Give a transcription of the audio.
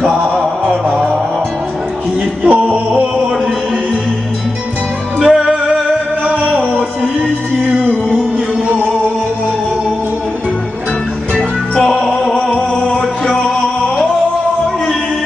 から一人出直し修行。故郷。